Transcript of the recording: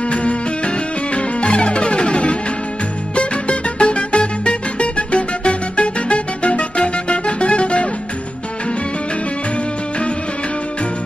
(no speech)